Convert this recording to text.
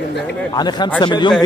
على 5 مليون.